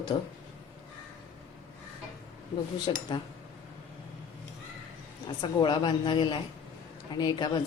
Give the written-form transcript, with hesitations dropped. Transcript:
होतं. बघू शकता, असा गोळा बांधला गेला आहे आणि एका बाजू.